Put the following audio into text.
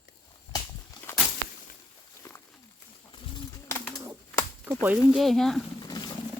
Koj pom ib lub nceb thiab.